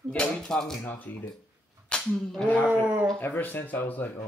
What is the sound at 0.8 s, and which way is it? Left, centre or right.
Speech, left.